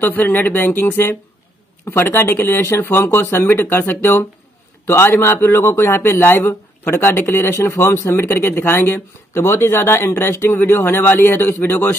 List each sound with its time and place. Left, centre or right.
0.0 s a man's voice: left